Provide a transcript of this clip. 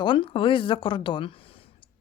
Виїзд за кордон.